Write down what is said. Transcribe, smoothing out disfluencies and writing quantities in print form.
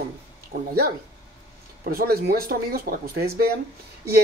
Con la llave. Por eso les muestro, amigos, para que ustedes vean. Y